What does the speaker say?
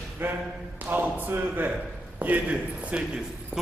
Ve 6 ve 7, 8,